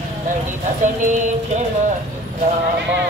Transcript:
నళినదళేక్షణ Rama.